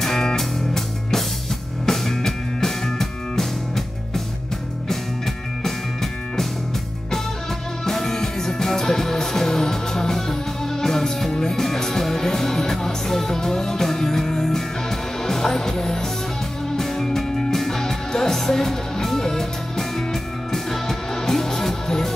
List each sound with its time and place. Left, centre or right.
0.0 s music: centre
7.8 s music: centre